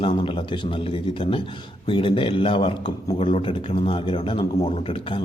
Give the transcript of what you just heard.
മനസ്സിലാവുന്നുണ്ടല്ലോ, അത്യാവശ്യം നല്ല രീതിയിൽ തന്നെ വീടിന്റെ എല്ലാ വർക്കും മുകളിലോട്ട് എടുക്കണമെന്ന് ആഗ്രഹമുണ്ടെങ്കിൽ നമുക്ക് മുകളിലോട്ട് എടുക്കാനുള്ള.